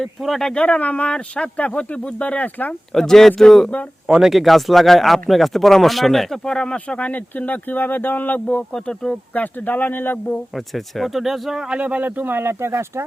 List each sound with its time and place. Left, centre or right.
0.2 s speech: centre
0.4 s speech: centre
2.9 s speech: centre
4.0 s speech: centre
6.5 s speech: centre; by 8.6 s left
8.7 s speech: centre
9.3 s speech: left
10.5 s speech: centre
11.8 s speech: right